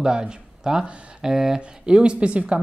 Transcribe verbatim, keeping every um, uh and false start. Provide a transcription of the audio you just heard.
Tá? É, eu especificamente